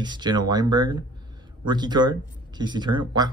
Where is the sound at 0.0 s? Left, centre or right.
Centre.